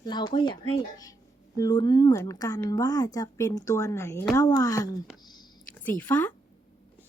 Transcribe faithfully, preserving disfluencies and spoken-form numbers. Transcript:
เราก็อยากให้ ลุ้นเหมือนกันว่าจะเป็นตัวไหนระหว่าง สีฟ้า